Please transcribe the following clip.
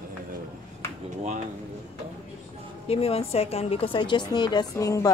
One. Give me 1 second because I just need a sling bag.